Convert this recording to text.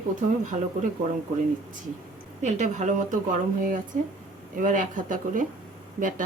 প্রথমে ভালো করে গরম করে নিচ্ছি। তেলটা ভালো মতো গরম হয়ে গেছে। এবার এক হাতা করে ব্যাটার।